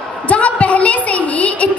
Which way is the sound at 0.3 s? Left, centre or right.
Left.